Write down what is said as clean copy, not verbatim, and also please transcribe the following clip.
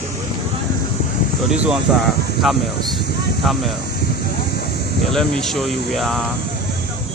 So these ones are camels. Camel. Okay, let me show you where.